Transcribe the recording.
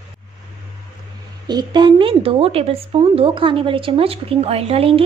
एक पैन में 2 टेबलस्पून 2 खाने वाले चम्मच कुकिंग ऑयल डालेंगे।